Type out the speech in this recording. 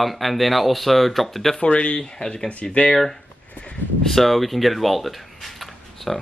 And then I also dropped the diff already, as you can see there, so we can get it welded. So.